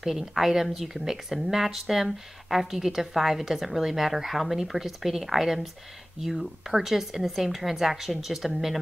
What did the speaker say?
Items. You can mix and match them. After you get to 5, it doesn't really matter how many participating items you purchase in the same transaction, just a minimum.